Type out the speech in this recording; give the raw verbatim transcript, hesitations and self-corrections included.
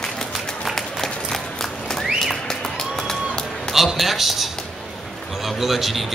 Up next, well, I will let Janine.